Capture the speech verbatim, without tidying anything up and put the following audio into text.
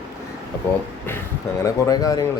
അപ്പോൾ അങ്ങനെ കുറേ കാര്യങ്ങൾ.